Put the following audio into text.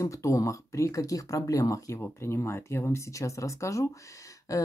Симптомах, при каких проблемах его принимают, я вам сейчас расскажу.